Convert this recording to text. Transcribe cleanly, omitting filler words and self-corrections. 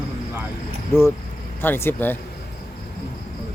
หลาย อยู่ทางที่ 10 ไหน